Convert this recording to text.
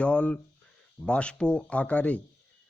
জল বাষ্প আকারে।